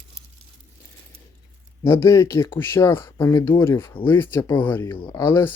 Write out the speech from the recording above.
На деяких кущах помідорів листя погоріло, але